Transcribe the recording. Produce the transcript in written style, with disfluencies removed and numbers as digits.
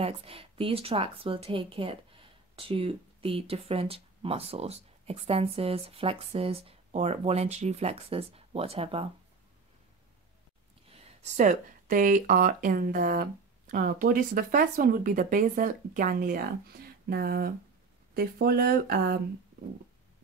These tracts will take it to the different muscles, extensors, flexors, or voluntary flexors, whatever. So they are in the body. So the first one would be the basal ganglia. Now they follow